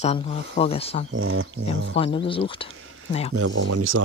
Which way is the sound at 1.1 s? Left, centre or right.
Right.